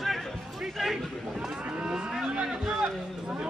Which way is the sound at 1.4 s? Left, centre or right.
Right.